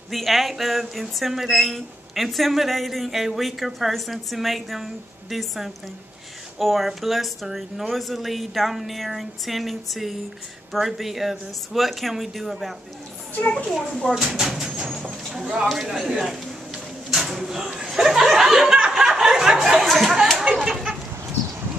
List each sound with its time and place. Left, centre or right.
0.1 s speech: centre
13.3 s a child's voice: left
14.0 s speech: centre
14.9 s a sound: centre
15.7 s speech: centre
17.9 s a sound: centre
20.6 s chicken: centre